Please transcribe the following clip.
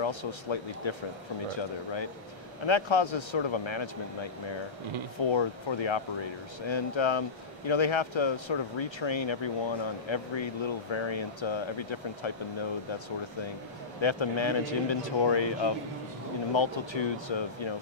Also slightly different from each other, right? And that causes sort of a management nightmare for the operators. And they have to sort of retrain everyone on every little variant, every different type of node, that sort of thing. They have to manage inventory of multitudes of